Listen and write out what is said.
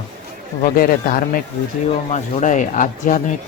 વગેરે ધાર્મિક વિધિઓમાં જોડાઈ આધ્યાત્મિક.